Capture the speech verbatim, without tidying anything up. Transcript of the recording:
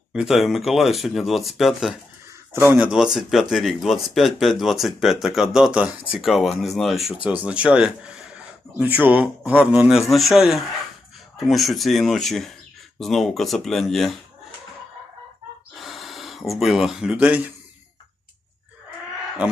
Вітаю, Миколаїв. Сьогодні двадцять п'яте травня, двадцять п'ятий рік. двадцять п'ять, п'ять, двадцять п'ять. Така дата цікава, не знаю, що це означає. Нічого гарного не означає, тому що цієї ночі знову Кацапляндія вбила людей.